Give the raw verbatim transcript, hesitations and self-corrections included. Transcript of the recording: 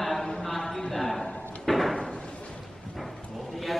We cannot do that. Roll together.